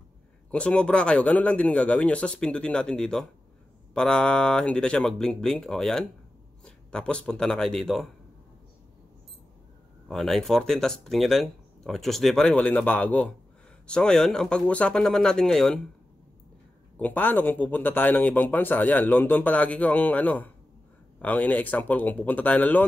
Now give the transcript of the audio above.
Kung sumobra kayo, ganun lang din gagawin nyo. So, pindutin natin dito para hindi na siya mag-blink-blink. O, ayan. Tapos, punta na kayo dito. O, 9:14. Tapos, tingnan din. O, Tuesday pa rin, wala na bago. So, ngayon, ang pag-uusapan naman natin ngayon, kung paano kung pupunta tayo ng ibang bansa. Ayan, London palagi ko ang ine-example kung pupunta tayo ng London.